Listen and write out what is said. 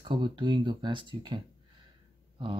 Of doing the best you can.